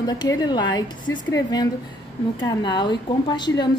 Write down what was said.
Aquele like, se inscrevendo no canal e compartilhando.